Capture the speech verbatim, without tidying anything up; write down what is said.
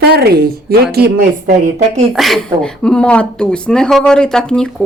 Старий, які ми старі, такий цвіток. Матусь, не говори так ніколи.